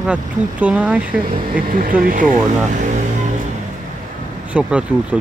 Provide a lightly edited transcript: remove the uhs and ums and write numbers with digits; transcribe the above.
Tutto nasce e tutto ritorna, soprattutto.